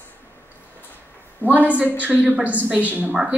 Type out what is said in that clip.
One is the trader participation in the market.